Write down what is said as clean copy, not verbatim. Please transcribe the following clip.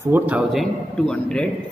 4200।